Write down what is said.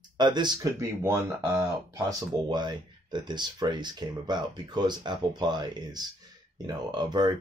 This could be one possible way that this phrase came about, because apple pie is, you know, a very